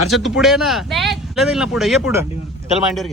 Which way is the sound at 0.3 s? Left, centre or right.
Centre.